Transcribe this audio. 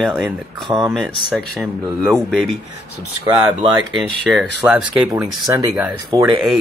In the comment section below, baby. Subscribe, like, and share. Slab Skateboarding Sunday, guys, 4 to 8.